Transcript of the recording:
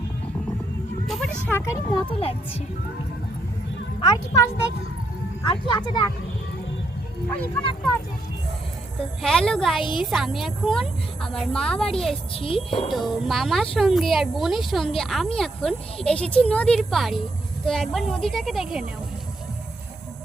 তোকে শাকারি মতো লাগছে। আর কি পাস দেখ, আর কি আছে দেখ, আর এখানে একটা আছে। তো হ্যালো গাইস, আমি এখন আমার মা বাড়ি এসেছি। তো মামার সঙ্গে আর বোনের সঙ্গে আমি এখন এসেছি নদীর পাড়ে। তো একবার নদীটাকে দেখে নাও।